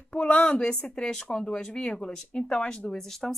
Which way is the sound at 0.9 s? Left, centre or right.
Centre.